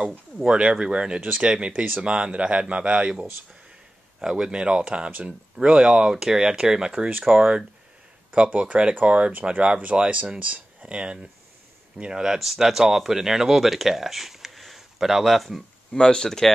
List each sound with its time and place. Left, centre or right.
0.5 s speech: right
4.2 s speech: centre
8.3 s speech: right
12.1 s speech: centre
16.0 s speech: centre